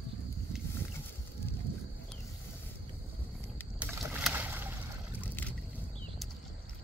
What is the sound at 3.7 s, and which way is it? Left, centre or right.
Boat, centre.